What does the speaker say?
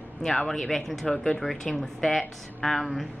Yeah, I want to get back into a good routine with that.